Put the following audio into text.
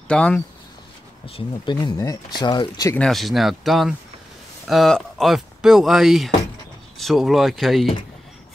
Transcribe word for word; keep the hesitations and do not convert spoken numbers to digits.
Done. Actually not been in there. So chicken house is now done. Uh, I've built a sort of like a